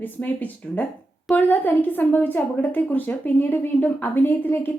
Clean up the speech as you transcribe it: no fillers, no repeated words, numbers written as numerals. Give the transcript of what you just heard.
വിസ്മയിപ്പിച്ചിട്ടുണ്ട്. ഇപ്പോഴിതാ തനിക്ക് സംഭവിച്ച അപകടത്തെക്കുറിച്ച് പിന്നീട് വീണ്ടും അഭിനയത്തിലേക്ക്